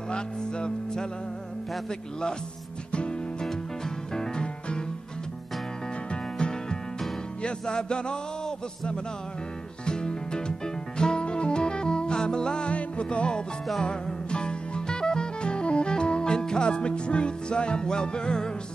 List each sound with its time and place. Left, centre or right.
0.1 s music: left
2.9 s music: left
6.0 s music: left
13.8 s saxophone: left